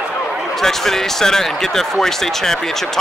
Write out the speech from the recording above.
to Xfinity Center and get that 4A state championship.